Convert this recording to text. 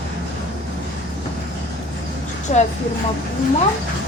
Ще фірма Puma.